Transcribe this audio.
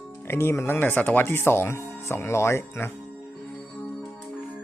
ไอ้นี่มันตั้งแต่ศตวรรษที่2 200นะ